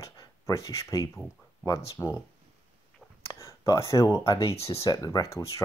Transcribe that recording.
British people once more. But I feel I need to set the record straight.